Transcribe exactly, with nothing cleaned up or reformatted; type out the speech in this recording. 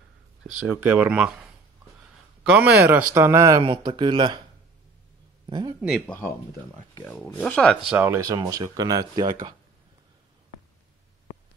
Siis se ei oikein varmaan kamerasta näy, mutta kyllä ei nyt niin paha on, mitä mä äkkiä luulin. Jossain tässä oli semmosia, jotka näytti aika.